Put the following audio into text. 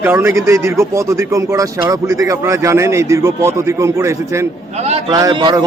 কারণে কিন্তু এই দীর্ঘ পথ অতিক্রম করা শেওড়াফুলি থেকে আপনারা জানেন এই দীর্ঘ পথ অতিক্রম করে এসেছেন প্রায় 12।